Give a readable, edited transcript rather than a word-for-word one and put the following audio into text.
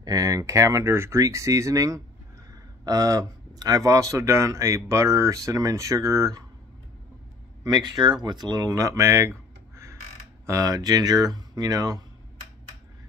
And Cavender's Greek seasoning. I've also done a butter cinnamon sugar mixture with a little nutmeg, ginger, you know.